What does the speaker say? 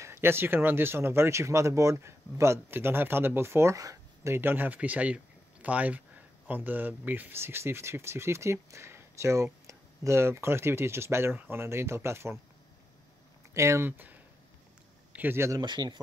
Yes, you can run this on a very cheap motherboard, but they don't have Thunderbolt 4, they don't have PCIe 5 on the B650, so the connectivity is just better on the Intel platform. And here's the other machine.